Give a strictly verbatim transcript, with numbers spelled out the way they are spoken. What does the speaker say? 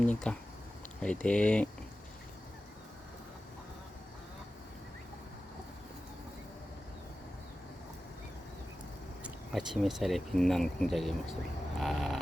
니까 화이팅! 아침 햇살에 빛난 공작의 모습. 아.